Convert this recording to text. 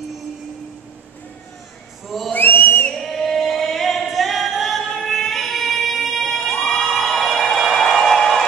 For the land of the free.